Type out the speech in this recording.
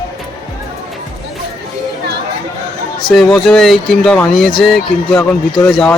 সে বছরে এই থিমটা বানিয়েছে, কিন্তু এখন ভিতরে যাওয়া।